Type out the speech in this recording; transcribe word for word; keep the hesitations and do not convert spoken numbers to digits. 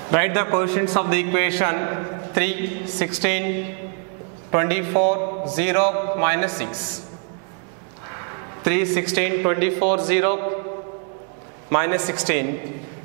Write the coefficients of the equation three, sixteen, twenty-four, zero, minus six. three, sixteen, twenty-four, zero, minus sixteen.